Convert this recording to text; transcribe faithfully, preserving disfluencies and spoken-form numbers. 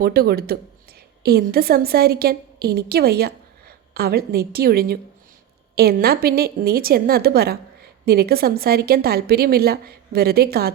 കൊടുത്തു. എന്ത് സംസാരിക്കാൻ, എനിക്ക് വയ്യ. അവൾ നെറ്റിയൊഴിഞ്ഞു. എന്നാ പിന്നെ നീ ചെന്ന് അത് പറ. നിനക്ക് സംസാരിക്കാൻ താല്പര്യമില്ല, വെറുതെ കാ.